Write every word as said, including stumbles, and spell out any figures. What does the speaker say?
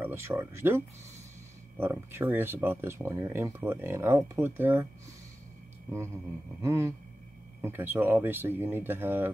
Wireless chargers do. But I'm curious about this one here. Input and output there. Mm-hmm. Okay, so obviously you need to have